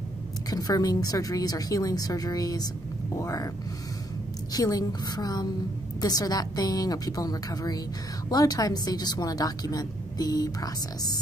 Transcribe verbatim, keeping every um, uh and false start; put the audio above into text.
Confirming surgeries or healing surgeries or healing from this or that thing, or people in recovery. A lot of times they just want to document the process.